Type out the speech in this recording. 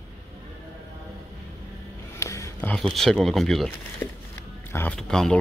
I have to check on the computer. I have to count.